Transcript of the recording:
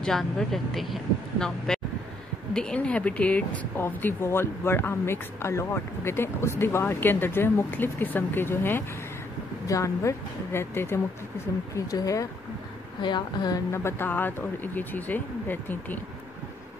जानवर रहते हैं। Now the inhabitants of the wall were a mix a lot. वो कहते हैं उस दीवार के अंदर जो है मुख्तलिफ़ किस्म के जो हैं जानवर रहते थे, मुख्तलिफ़ किस्म की जो है नबातात और ये चीज़ें रहती थीं।